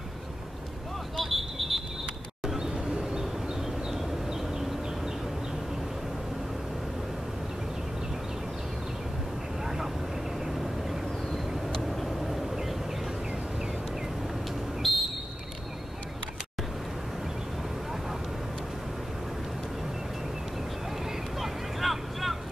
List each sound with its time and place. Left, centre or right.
1.1 s vehicle: centre
2.6 s a sound: right
10.4 s vehicle: centre
11.9 s vehicle: centre
14.8 s a sound: centre
21.4 s vehicle: centre